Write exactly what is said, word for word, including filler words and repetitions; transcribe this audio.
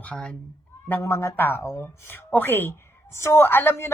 Ng mga tao. Okay, so alam niyo.